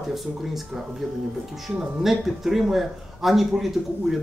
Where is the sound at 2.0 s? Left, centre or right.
Centre.